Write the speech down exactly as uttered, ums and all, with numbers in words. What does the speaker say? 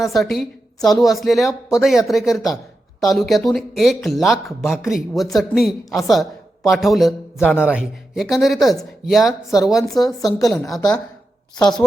साठी चालू असलेल्या पदयात्रेकरिता तालुक्यातून एक लाख भाकरी व चटणी असा पाठवलं जाणार आहे. एकंदरीतच या सर्वांचं संकलन आता सासवड.